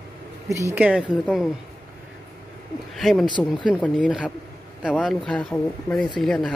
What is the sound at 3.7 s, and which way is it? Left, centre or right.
Speech, centre.